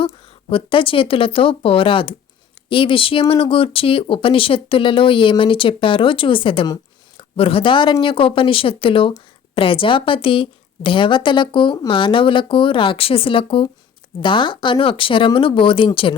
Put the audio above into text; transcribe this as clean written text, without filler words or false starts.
ఉత్త చేతులతో పోరాదు. ఈ విషయమును గూర్చి ఉపనిషత్తులలో ఏమని చెప్పారో చూసెదము. బృహదారణ్యకోపనిషత్తులో ప్రజాపతి దేవతలకు, మానవులకు, రాక్షసులకు దా అను అక్షరమును బోధించెను.